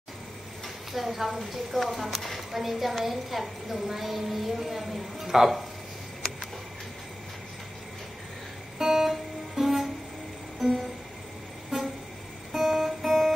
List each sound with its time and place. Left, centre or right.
0.9 s a woman's voice: centre
8.7 s music: centre
11.7 s vehicle: centre
12.5 s music: centre